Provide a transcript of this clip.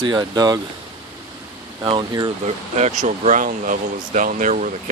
See, I dug down here. The actual ground level is down there where the